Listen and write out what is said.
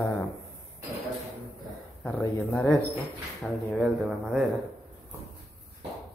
A rellenar esto al nivel de la madera.